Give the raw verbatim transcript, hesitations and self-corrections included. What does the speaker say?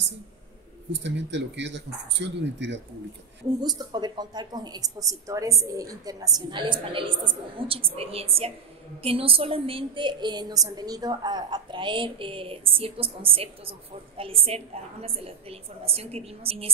Justamente lo que es la construcción de una integridad pública. Un gusto poder contar con expositores eh, internacionales, panelistas con mucha experiencia, que no solamente eh, nos han venido a, a traer eh, ciertos conceptos o fortalecer algunas de la, de la información que vimos en